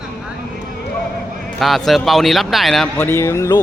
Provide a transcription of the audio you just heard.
ถ้าเสิร์ฟเบานี่รับได้นะครับพอดีลูก